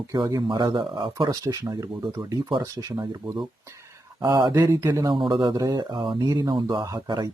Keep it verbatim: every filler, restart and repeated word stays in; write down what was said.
ಮುಖ್ಯವಾಗಿ ಮರದ ಅಫಾರೆಸ್ಟೇಷನ್ ಆಗಿರ್ಬೋದು ಅಥವಾ ಡಿಫಾರೆಸ್ಟೇಷನ್ ಆಗಿರ್ಬೋದು. ಆ, ಅದೇ ರೀತಿಯಲ್ಲಿ ನಾವು ನೋಡೋದಾದ್ರೆ ಆ, ನೀರಿನ ಒಂದು ಹಾಹಾಕಾರ.